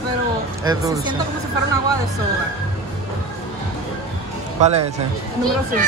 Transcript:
Pero es dulce. Se siente como si fuera un agua de soda. ¿Cuál es ese? El número 5.